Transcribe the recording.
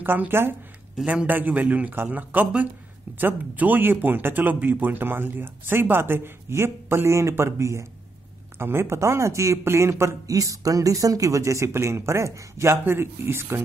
काम क्या है, लैम्डा की वैल्यू निकालना। कब, जब जो ये पॉइंट है, चलो बी पॉइंट मान लिया, सही बात है, ये प्लेन पर भी है, हमें पता होना चाहिए प्लेन पर इस कंडीशन की वजह से प्लेन पर है या फिर इस।